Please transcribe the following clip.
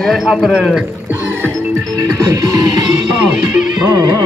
Après.